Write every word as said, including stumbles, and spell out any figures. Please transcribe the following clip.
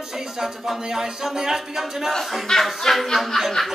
She sat upon the ice and the ice began to melt. She was so young and